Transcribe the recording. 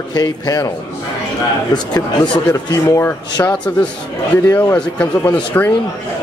4K panel. Let's look at a few more shots of this video as it comes up on the screen.